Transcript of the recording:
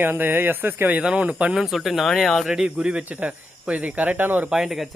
அந்த எஸ்எஸ்கே எதனா ஒன்று பண்ணுன்னு சொல்லிட்டு நானே ஆல்ரெடி குறி வச்சுட்டேன். இப்போ இது கரெக்டான ஒரு பாயிண்ட்.